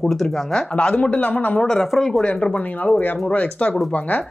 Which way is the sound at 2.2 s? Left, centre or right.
Left.